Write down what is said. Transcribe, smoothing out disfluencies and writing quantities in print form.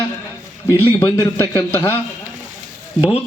ಇಲ್ಲಿಗೆ ಬಂದಿರತಕ್ಕಂತಹ.